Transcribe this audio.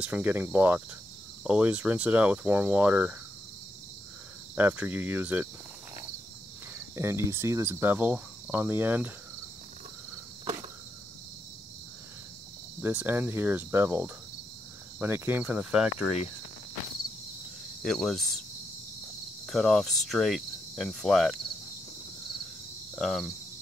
From getting blocked. Always rinse it out with warm water after you use it. And do you see this bevel on the end? This end here is beveled. When it came from the factory, it was cut off straight and flat.